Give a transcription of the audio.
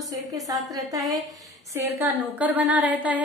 शेर के साथ रहता है, शेर का नौकर बना रहता है।